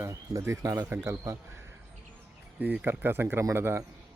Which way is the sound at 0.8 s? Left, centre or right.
Right.